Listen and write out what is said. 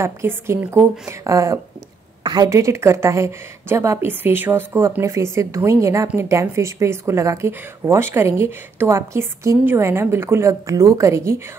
आपकी स्किन को हाइड्रेटेड करता है। जब आप इस फेस वॉश को अपने फेस से धोएंगे ना, अपने डैम फेस पे इसको लगा के वॉश करेंगे तो आपकी स्किन जो है ना बिल्कुल ग्लो करेगी।